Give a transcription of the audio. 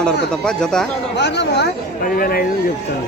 తప్ప జత? 10,500 చెప్తాను.